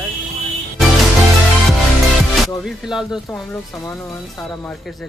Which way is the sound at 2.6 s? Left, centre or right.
Centre.